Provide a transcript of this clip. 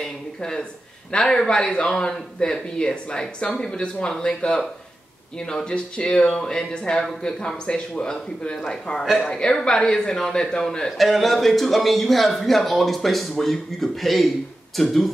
Because not everybody's on that BS. Like, some people just want to link up, you know, just chill and just have a good conversation with other people that like cars. Like, everybody isn't on that donut. And another thing too, I mean, you have all these places where you could pay to do